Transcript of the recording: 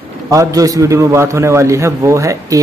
आज जो इस वीडियो में बात होने वाली है वो है।